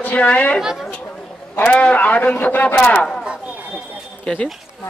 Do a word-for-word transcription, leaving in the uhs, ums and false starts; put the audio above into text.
आए और आगंतुकों का क्या चीज?